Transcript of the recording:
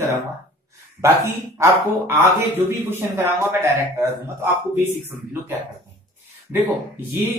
कराऊंगा, बाकी आपको आगे जो भी क्वेश्चन कराऊंगा मैं डायरेक्ट करा दूंगा, तो आपको बेसिक समझ लो क्या करते हैं। देखो ये।